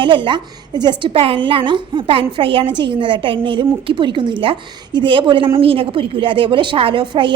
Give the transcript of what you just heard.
എണ്ണയിലല്ല, just പാനിലാണ്, pan fry ആണ് ചെയ്യുന്നത് കേട്ടോ. എണ്ണയിൽ മുക്കി പൊരിക്കുന്നില്ല. ഇതേപോലെ നമ്മൾ മീനൊക്കെ പൊരിക്കൂല, അതേപോലെ ഷാലോ ഫ്രൈ.